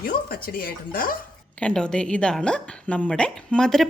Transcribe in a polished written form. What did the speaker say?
പച്ചടിയായിട്ടുണ്ട്. കണ്ടോ, ദേ ഇതാണ് നമ്മുടെ മധുര.